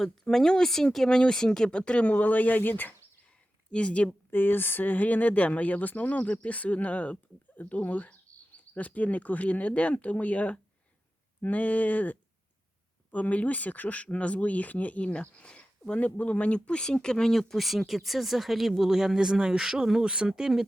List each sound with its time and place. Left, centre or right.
0.0 s speech: centre
2.1 s speech: left
3.7 s speech: left
4.3 s speech: left; by 20.5 s centre